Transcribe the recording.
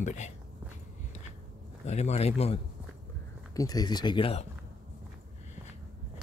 Haremos ahora mismo 15-16 grados.